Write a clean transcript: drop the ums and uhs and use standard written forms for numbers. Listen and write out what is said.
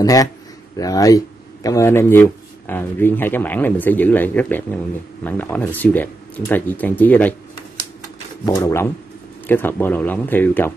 Ha. Rồi, cảm ơn anh em nhiều. Riêng hai cái mảng này mình sẽ giữ lại rất đẹp nha mọi người. Mảng đỏ này là siêu đẹp. Chúng ta chỉ trang trí ở đây bo đầu lóng, kết hợp bo đầu lóng theo yêu cầu.